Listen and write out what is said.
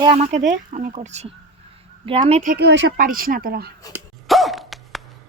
দে আমাকে দে, আমি করছি। গ্রামে থেকেও এসব পারিস না তোরা।